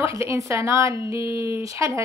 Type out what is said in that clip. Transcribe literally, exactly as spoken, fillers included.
واحد الإنسانة اللي شحال.